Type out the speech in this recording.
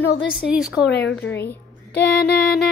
No, this city's called Airdrie.